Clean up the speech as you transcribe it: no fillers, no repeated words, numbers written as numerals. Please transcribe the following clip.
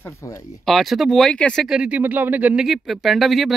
सरसों है ये। अच्छा, तो बुआई कैसे करी थी? मतलब आपने गन्ने की पेंडा विधि?